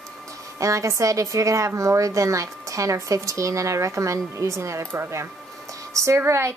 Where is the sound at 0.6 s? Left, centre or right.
Right.